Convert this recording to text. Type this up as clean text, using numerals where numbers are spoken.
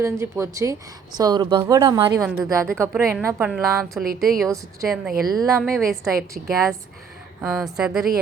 பிரிஞ்சு போச்சு. ஸோ ஒரு பகோடா மாதிரி வந்தது. அதுக்கப்புறம் என்ன பண்ணலான்னு சொல்லிட்டு யோசிச்சுட்டே இருந்தேன். எல்லாமே வேஸ்ட் ஆயிடுச்சு. கேஸ் செதறி.